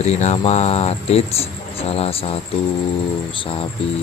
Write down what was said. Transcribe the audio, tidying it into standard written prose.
Beri nama Tits, salah satu sapi.